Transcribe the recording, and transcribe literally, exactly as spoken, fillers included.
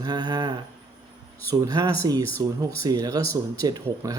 ห้าห้า ศูนย์ ห้า สี่ ศูนย์ หก สี่ แล้วก็ ศูนย์ เจ็ด หก นะครับ